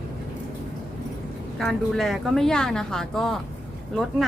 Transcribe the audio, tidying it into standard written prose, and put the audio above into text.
การดูแลก็ไม่ยากนะคะ ก็ รด